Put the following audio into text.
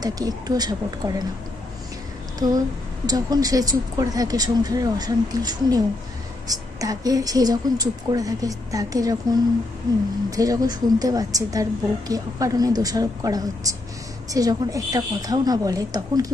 তাকে একটুও সাপোর্ট করে না। তো যখন সে চুপ করে থাকে সংসারের অশান্তি শুনেও, তাকে সে যখন চুপ করে থাকে, সে যখন শুনতে পাচ্ছে তার বউকে অকারণে দোষারোপ করা হচ্ছে, সে যখন একটা কথাও না বলে, তখন কি।